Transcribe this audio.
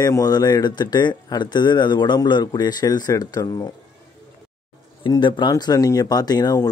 முதல்ல எடுத்துட்டு அடுத்தது அது உடம்புல இருக்கக்கூடிய ஷெல்ஸ் எடுத்துடணும். இந்த ப்ரான்ஸில் நீங்கள் பார்த்தீங்கன்னா உங்களுக்கு.